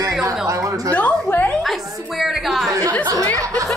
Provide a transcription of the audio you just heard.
Cereal milk. I want to try. No way! I swear to God. Is this weird?